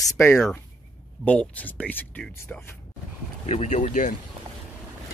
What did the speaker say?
Spare bolts is basic dude stuff. Here we go again.